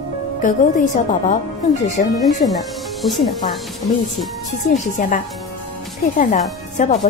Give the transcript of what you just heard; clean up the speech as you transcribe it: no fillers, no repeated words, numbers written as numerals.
狗狗对于小宝宝更是十分的温顺呢。不信的话，我们一起去见识一下吧。可以看到，小宝宝。